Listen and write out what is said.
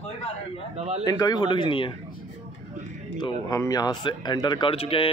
इनका भी फोटो खींचनी है। तो हम यहाँ से एंटर कर चुके हैं।